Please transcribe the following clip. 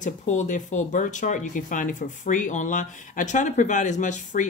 To pull their full birth chart, you can find it for free online. I try to provide as much free